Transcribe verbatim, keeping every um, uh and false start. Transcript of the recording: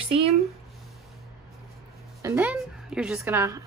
Seam. And then you're just gonna